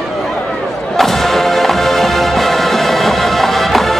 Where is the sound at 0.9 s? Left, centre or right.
Centre.